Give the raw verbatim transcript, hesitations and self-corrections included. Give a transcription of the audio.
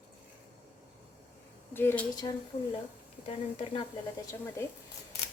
जिरंही छान फुललं की त्यानंतर ना आपल्याला त्याच्यामध्ये.